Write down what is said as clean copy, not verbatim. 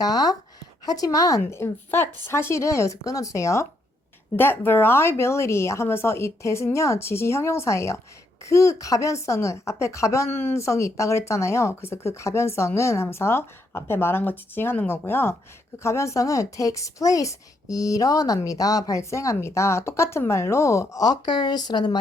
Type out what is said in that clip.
하지만 in fact 사실은 여기서 끊어주세요. That variability 하면서 이 that은요, 지시 형용사예요. 그 가변성은, 앞에 가변성이 있다 그랬잖아요. 그래서 그 가변성은 하면서 앞에 말한 거 지칭하는 거고요. 그 가변성은 takes place 일어납니다. 발생합니다. 똑같은 말로 occurs라는 말.